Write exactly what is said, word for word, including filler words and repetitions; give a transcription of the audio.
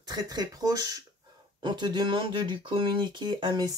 Très très proche, on te demande de lui communiquer un message.